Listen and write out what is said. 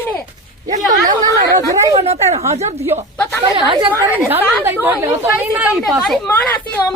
એક તો નાના નાના રજરાવ્યો ને અત્યારે હાજર થયો. તો તમે હાજર કરીને જામીન દઈ દો એટલે હતો નહીં ના ઈ પાછો. ગરીબ માણસ.